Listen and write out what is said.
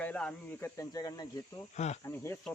आम्ही विकत त्यांच्याकडनं घेतो आणि हे.